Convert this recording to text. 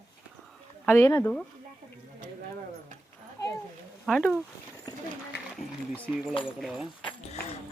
ಅದೇನದು? ಮಾಡು. ಬಿಸಿಗಳ ಕಡೆ.